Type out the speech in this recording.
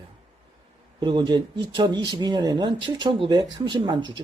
그리고 이제 2022년에는 7,930만 주,